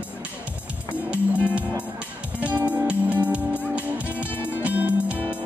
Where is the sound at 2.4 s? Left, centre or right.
Right.